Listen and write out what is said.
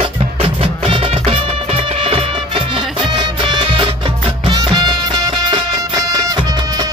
(no speech)